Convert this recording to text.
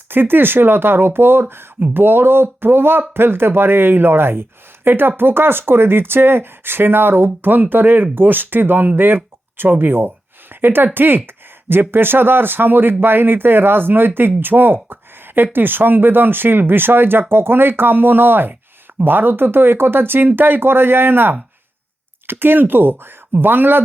স্থিতিশীলতার ওপর বড় প্রভাব ফেলতে পারে এই লড়াই। এটা প্রকাশ করে দিচ্ছে সেনার অভ্যন্তরের গোষ্ঠীদ্বন্দ্বের ছবিও। এটা ঠিক যে পেশাদার সামরিক বাহিনীতে রাজনৈতিক ঝোঁক একটি সংবেদনশীল বিষয়, যা কখনোই কাম্য নয়। ভারতে তো একথা চিন্তাই করা যায় না। কিন্তু বাংলা।